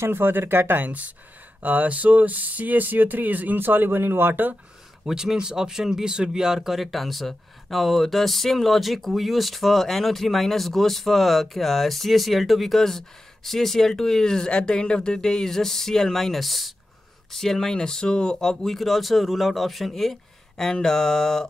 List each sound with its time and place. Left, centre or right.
0.0 s speech: right
0.8 s speech: right
3.5 s speech: right
5.0 s speech: centre
18.8 s speech: centre